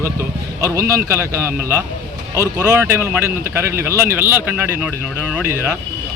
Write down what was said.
ಇವತ್ತು ಅವ್ರು ಒಂದೊಂದು ಕಾಲಲ್ಲ, ಅವರು ಕೊರೋನಾ ಟೈಮಲ್ಲಿ ಮಾಡಿದಂಥ ಕಾರ್ಯಗಳು ನೀವೆಲ್ಲ ಕಣ್ಣಾಡಿ ನೋಡಿದ್ದೀರಾ.